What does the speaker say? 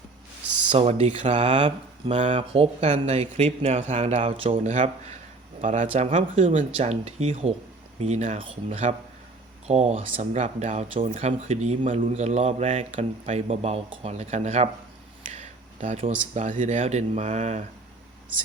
สวัสดีครับ มาพบกันในคลิปแนวทางดาวโจนส์นะครับ ประจำค่ำคืนวันจันทร์ที่ 6 มีนาคมนะครับ ก็สำหรับดาวโจนส์ค่ำคืนนี้มาลุ้นกันรอบแรกกันไปเบาๆก่อนแล้วกันนะครับ ดาวโจนส์สัปดาห์ที่แล้วเด่นมา